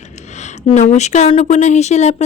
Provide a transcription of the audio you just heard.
নমস্কার, অন্নপূর্ণা হেসেল।